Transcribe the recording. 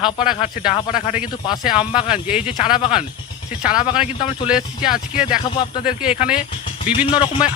ডাহাপাড়া ঘাট, সে ডাহাপাড়া ঘাটে কিন্তু পাশে আম বাগান, এই যে চারা বাগান, সেই চারা বাগানে কিন্তু আমরা চলে এসেছি। আজকে দেখাবো আপনাদেরকে এখানে বিভিন্ন রকমের।